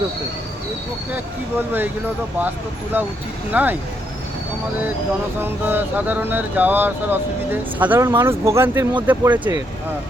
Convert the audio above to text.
এর পক্ষে কী বলবো, এগুলো তো বাস তো তোলা উচিত নয়। আমাদের জনসাধারণের যাওয়া আসার অসুবিধে, সাধারণ মানুষ ভোগান্তির মধ্যে পড়েছে। হ্যাঁ।